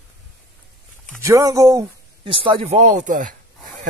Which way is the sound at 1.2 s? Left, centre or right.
Centre.